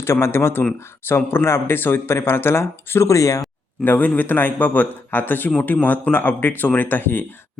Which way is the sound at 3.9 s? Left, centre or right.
Left.